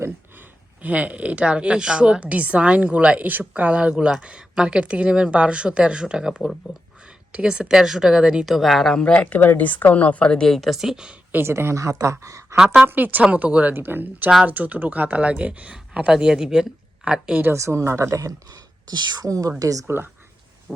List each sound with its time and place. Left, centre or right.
0.8 s a woman's voice: right
8.4 s speech: centre
9.1 s speech: left; by 11.1 s centre
11.1 s speech: right
11.4 s speech: right
12.5 s speech: centre
12.9 s a woman's voice: right
13.7 s a woman's voice: right; by 17.4 s centre
17.5 s speech: right
20.7 s thunder: centre